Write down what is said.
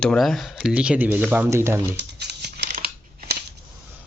তোমরা লিখে দিবে যে বাম দিক ডান দিক।